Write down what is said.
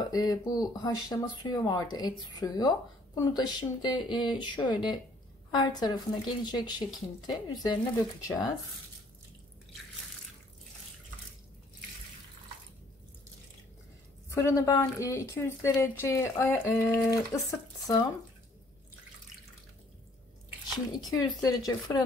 Bu haşlama suyu vardı, et suyu. Bunu da şimdi şöyle her tarafına gelecek şekilde üzerine dökeceğiz. Fırını ben 200 dereceye ısıttım. Şimdi 200 derece fırın.